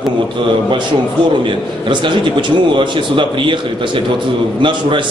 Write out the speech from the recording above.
Вот большом форуме. Расскажите, почему вы вообще сюда приехали, так сказать, вот в нашу Россию?